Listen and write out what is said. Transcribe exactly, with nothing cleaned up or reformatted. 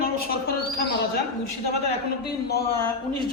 নবাব সরফরাজ খান মারা যান। মুর্শিদাবাদের এখন অব্দি উনিশ।